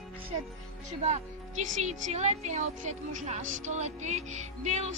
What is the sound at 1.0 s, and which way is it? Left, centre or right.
Speech, right.